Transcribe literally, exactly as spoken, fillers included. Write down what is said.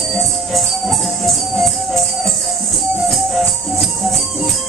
(no speech)